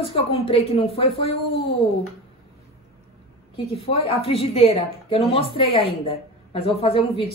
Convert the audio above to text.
Que eu comprei que não foi, foi o... O que que foi? A frigideira, que eu não mostrei ainda. Mas vou fazer um vídeo.